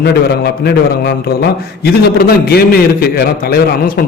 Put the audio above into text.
முன்னாடி வராங்களா பின்னாடி வராங்களான்றதெல்லாம் இதுக்கப்புறம் தான் கேமே இருக்குது. ஏன்னா தலைவர் அனௌன்ஸ்மெண்ட்.